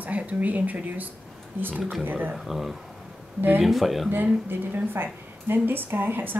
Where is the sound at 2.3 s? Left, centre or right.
Centre.